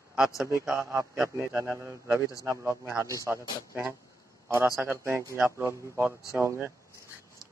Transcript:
आप सभी का आपके अपने चैनल रवि रचना ब्लॉग में हार्दिक स्वागत करते हैं और आशा करते हैं कि आप लोग भी बहुत अच्छे होंगे।